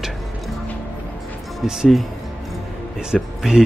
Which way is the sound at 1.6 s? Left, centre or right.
Centre.